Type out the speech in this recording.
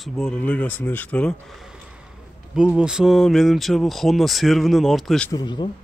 Subaru Legacy'nin эшиктери. Бул болсо, менимче, бул Honda CR-V'нин арткы эшиктери окшойт.